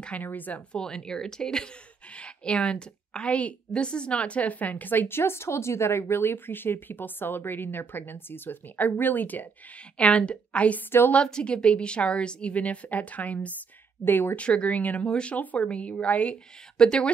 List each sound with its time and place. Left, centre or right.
0.2 s a woman's voice: left
0.7 s a woman's voice: centre; by 9.5 s left
9.9 s a woman's voice: centre
10.9 s a woman's voice: left
11.1 s a woman's voice: centre
14.0 s a woman's voice: left
14.3 s a woman's voice: centre